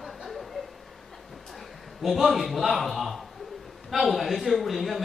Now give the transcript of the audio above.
我不知道你多大了啊，但我感觉这屋里应该没。